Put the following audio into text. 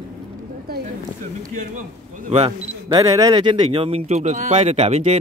Vâng. Đây là trên đỉnh rồi, mình chụp được, quay được cả bên trên.